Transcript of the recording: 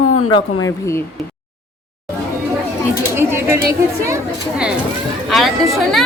রকমের ভিড়। এই যে এটা রেখেছে, হ্যাঁ, আরাধ্য সোনা।